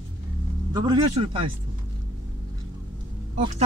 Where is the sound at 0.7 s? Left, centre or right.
Centre.